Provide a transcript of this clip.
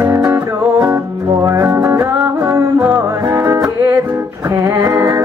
No more, no more. It can't.